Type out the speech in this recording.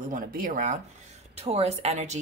Want to be around. Taurus energy.